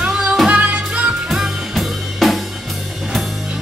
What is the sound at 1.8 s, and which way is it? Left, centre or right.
Drum kit, centre.